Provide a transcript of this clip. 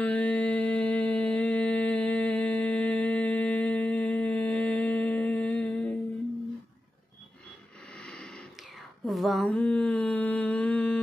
Vam.